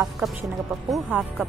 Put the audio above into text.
Half cup శనగపప్పు, half cup.